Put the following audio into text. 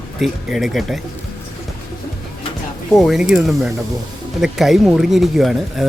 എടുക്കട്ടെ. എനിക്കിതൊന്നും വേണ്ട. എൻ്റെ കൈ മുറിഞ്ഞിരിക്കുവാണ്.